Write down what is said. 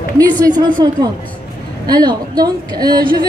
1650. Alors, donc, je vais